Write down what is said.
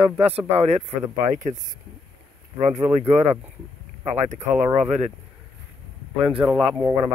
That's about it for the bike. It runs really good. I like the color of it. It blends in a lot more when I'm